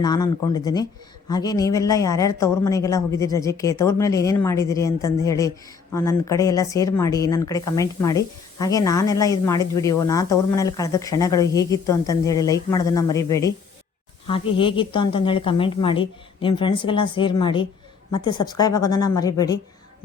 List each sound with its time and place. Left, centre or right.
0.0 s speech: centre
14.5 s speech: centre
18.8 s speech: left
19.1 s speech: centre